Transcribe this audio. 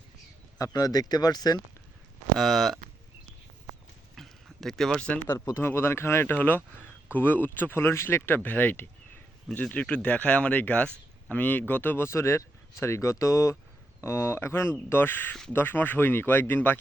আপনারা দেখতে পাচ্ছেন তার প্রথমে প্রধান কারণ এটা হলো খুবই উচ্চ ফলনশীল একটা ভ্যারাইটি। আমি যদি একটু দেখাই আমার এই গাছ, আমি গত বছরের সরি গত এখন 10 মাস হয়নি, কয়েকদিন বাকি।